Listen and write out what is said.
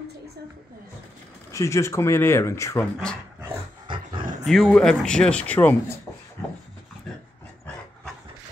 Take yourself up there. She's just come in here and trumped. You have just trumped.